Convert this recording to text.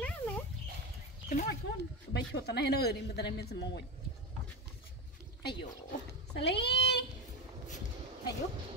សមោចកូនបីឈុតតនេះនៅនេះមិនតែមានសមោចអាយ៉ូសាលីអាយ៉ូ។